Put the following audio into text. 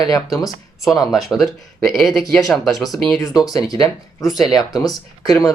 Ile yaptığımız son antlaşmadır. Ve E'deki Yaş Antlaşması 1792'de Rusya ile yaptığımız Kırım'ın